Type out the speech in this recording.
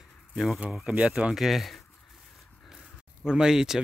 Abbiamo cambiato anche, ormai ci